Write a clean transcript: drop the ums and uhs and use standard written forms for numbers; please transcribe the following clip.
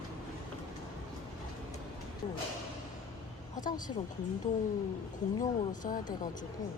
화장실은 공용으로 써야 돼가지고.